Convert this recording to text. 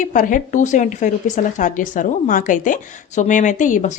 Per head 275 rupees అలా charge చేస్తారు మాకైతే. సో మేమైతే ఈ బస్సు.